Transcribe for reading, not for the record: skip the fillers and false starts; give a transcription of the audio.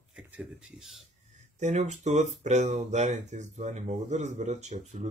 Activities. Те не общуват с преданно отдадените и затова не могат да разберат, че абсолютно.